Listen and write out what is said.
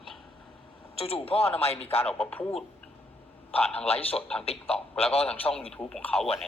จู่ๆพ่ออนามัยมีการออกมาพูด ผ่านทางไลฟ์สดทาง TikTok แล้วก็ทางช่อง YouTube ของเขาอะนะ